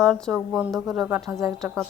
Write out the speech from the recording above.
আর চোখ বন্ধ করে কাটা যায় একটা কথা।